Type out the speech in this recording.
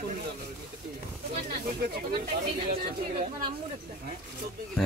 তোমার আম্মুর একটা।